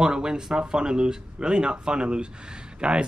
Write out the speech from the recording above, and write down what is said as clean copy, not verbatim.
Want to win. It's not fun to lose. Really not fun to lose. Guys,